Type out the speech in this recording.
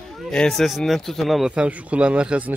Ensesinden tutun abla, tam şu kulağın arkasını.